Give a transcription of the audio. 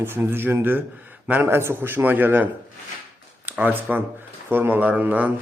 Üçüncü gündür. Mənim ən çox xoşuma gələn Alçıpan formalarından.